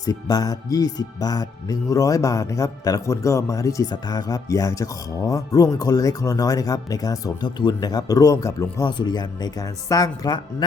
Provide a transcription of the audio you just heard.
10 บาท 20 บาท 100 บาทนะครับแต่ละคนก็มาด้วยจิตศรัทธาครับอยากจะขอร่วมกันคนละเล็กคนละน้อยนะครับในการสมทบทุนนะครับร่วมกับหลวงพ่อสุริยันในการสร้างพระ